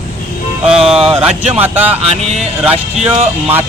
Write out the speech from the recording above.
राज्यमाता आणि राष्ट्रीय माता.